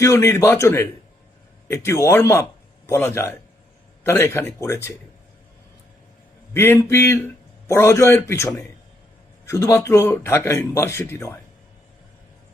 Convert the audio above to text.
জাতীয় নির্বাচনের একটি ওয়ার্ম আপ বলা যায় তারা এখানে করেছে। বিএনপির পরাজয়ের পিছনে শুধুমাত্র ঢাকা ইউনিভার্সিটি নয়।